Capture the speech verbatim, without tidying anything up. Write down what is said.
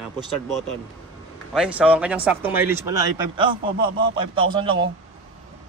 Push start button. Okay, so ang kanyang saktong mileage pala ay five, ah, pababa, five thousand lang oh.